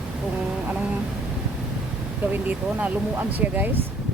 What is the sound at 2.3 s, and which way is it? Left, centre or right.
Speech, right.